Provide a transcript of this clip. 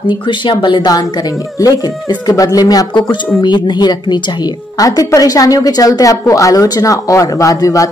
अपनी खुशियां बलिदान करेंगे, लेकिन इसके बदले में आपको कुछ उम्मीद नहीं रखनी चाहिए। आर्थिक परेशानियों के चलते आपको आलोचना और वाद विवाद।